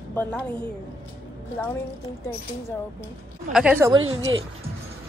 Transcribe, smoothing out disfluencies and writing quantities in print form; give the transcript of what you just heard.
But not in here, because I don't even think their things are open. Okay, so what did you get?